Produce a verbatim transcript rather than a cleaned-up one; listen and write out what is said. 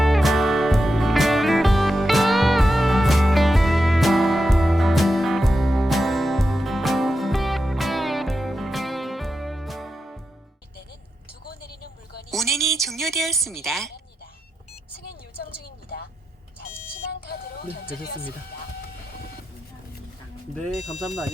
때는 두고 내리는 물건이 운행이 종료되었습니다. 승인 요청 중입니다. 잠시 신한카드로 네, 되셨습니다. 네, 감사합니다.